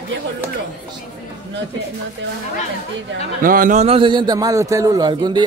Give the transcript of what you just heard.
Viejo Lulo, no te van a arrepentir ya. No, no, no se siente mal usted, Lulo. Algún día.